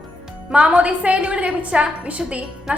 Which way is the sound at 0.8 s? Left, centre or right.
Right.